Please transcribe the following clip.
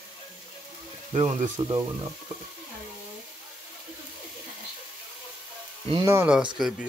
De unde să dau înapoi? Nu, las că e bine.